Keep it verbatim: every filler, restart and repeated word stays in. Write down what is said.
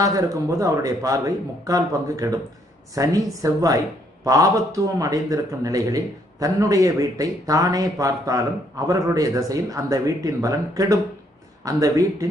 இருக்கும்போது அவருடைய பார்வை முக்கால் பங்கு கெடும். சனி செவ்வாய் பாவத்துவம் அடைந்திருக்கும் நிலைகளில் தன்னுடைய வீட்டை தானே பார்த்தாலும் அவர்களுடைய தசையில் அந்த வீட்டின் பலன் கெடும். அந்த வீட்டின்.